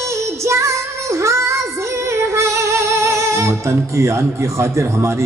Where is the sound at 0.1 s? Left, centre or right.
Right.